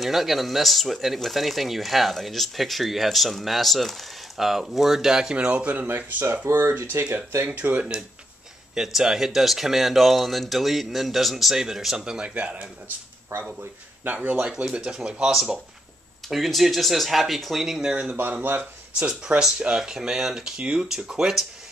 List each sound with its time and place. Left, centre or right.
0.0 s speech: centre
5.3 s speech: right
5.9 s speech: right
6.4 s speech: right
6.7 s speech: right
7.4 s speech: right
8.7 s speech: centre
12.4 s speech: right
13.3 s speech: right
14.0 s speech: right
14.5 s speech: centre
16.3 s speech: centre
17.8 s speech: centre
21.1 s speech: centre